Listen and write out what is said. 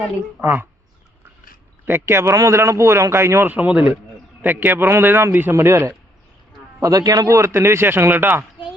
ആ തെക്കേപ്പുറം മുതലാണ് പൂരം, കഴിഞ്ഞ വർഷം മുതൽ തെക്കേപ്പുറം മുതൽ നമ്പീശമ്പടി വരെ. അതൊക്കെയാണ് പൂരത്തിന്റെ വിശേഷങ്ങൾ കേട്ടാ.